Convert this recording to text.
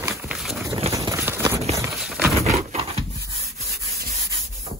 (no speech)